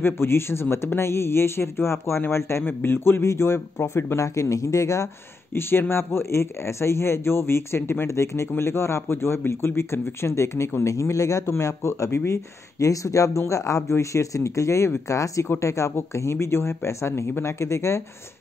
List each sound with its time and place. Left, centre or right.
0.0 s speech: left
5.5 s speech: left
11.4 s speech: left
12.3 s speech: left